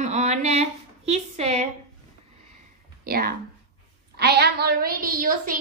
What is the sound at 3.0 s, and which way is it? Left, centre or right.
A woman's voice, right.